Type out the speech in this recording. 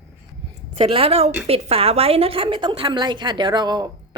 เสร็จแล้วเราปิดฝาไว้นะคะ ไม่ต้องทำอะไรค่ะ เดี๋ยวเรา